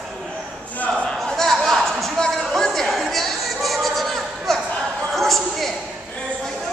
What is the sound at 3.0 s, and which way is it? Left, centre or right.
Chatter, centre.